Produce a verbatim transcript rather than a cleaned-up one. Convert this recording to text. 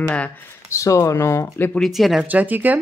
Me sono le pulizie energetiche.